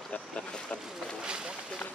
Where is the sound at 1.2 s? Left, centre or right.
Right.